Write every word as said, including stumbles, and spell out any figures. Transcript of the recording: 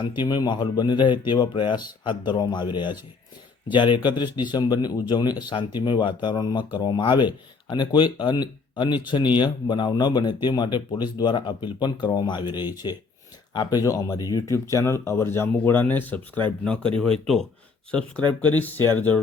શાંતિમય માહોલ બની રહે તેવા પ્રયાસ હાથ ધરવામાં આવી રહ્યા છે. જ્યારે એકત્રીસ ડિસેમ્બરની ઉજવણી શાંતિમય વાતાવરણમાં કરવામાં આવે અને કોઈ અન અનિચ્છનીય બનાવ ન બને તે માટે પોલીસ દ્વારા અપીલ પણ કરવામાં આવી રહી છે. આપે જો અમારી યુટ્યુબ ચેનલ અવર જાંબુઘોડાને સબસ્ક્રાઇબ ન કરી હોય તો સબસ્ક્રાઇબ કરી શેર જરૂર.